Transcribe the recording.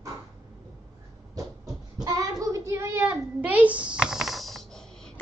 Eğer bu videoya 5